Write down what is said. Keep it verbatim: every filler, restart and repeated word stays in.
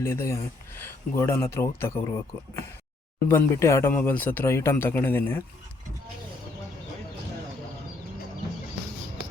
ಇಲ್ಲಿದೆ ಗೋಡನ್ ಹತ್ರ ಹೋಗಿ ತಗೊಬರ್ಬೇಕು. ಬಂದುಬಿಟ್ಟು ಆಟೋಮೊಬೈಲ್ಸ್ ಹತ್ರ ಐಟಮ್ ತಗೊಂಡಿದ್ದೀನಿ.